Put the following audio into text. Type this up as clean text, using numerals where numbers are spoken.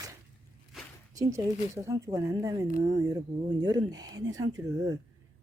진짜 여기서 상추가 난다면은 여러분 여름 내내 상추를.